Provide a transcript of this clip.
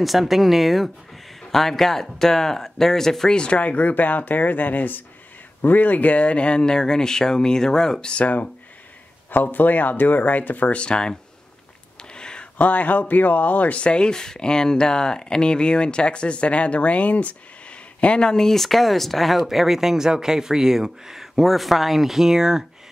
Something new. I've got, there is a freeze-dry group out there that is really good, and they're going to show me the ropes. So hopefully I'll do it right the first time. Well, I hope you all are safe, and any of you in Texas that had the rains and on the East Coast, I hope everything's okay for you. We're fine here.